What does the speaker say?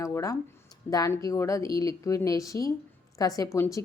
కూడా దానికి కూడా ఈ లిక్విడ్ని వేసి కాసేపు ఉంచి.